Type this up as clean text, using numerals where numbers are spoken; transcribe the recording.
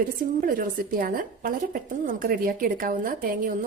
ഒരു സിമ്പിൾ ഒരു റെസിപ്പിയാണ്. വളരെ പെട്ടെന്ന് നമുക്ക് റെഡിയാക്കി എടുക്കാവുന്ന, തേങ്ങയൊന്നും